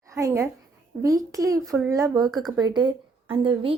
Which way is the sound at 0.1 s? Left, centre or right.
Centre.